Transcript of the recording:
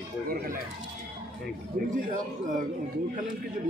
गुरु जी, आप गोरखालैंड के जो।